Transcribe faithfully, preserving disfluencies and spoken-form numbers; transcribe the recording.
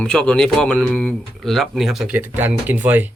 ผมชอบตัวนี้เพราะว่ามันรับนี่ครับสังเกตการกินไฟ